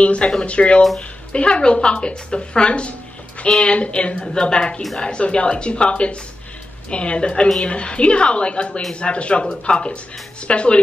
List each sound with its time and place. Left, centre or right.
0.0 s a woman's voice: left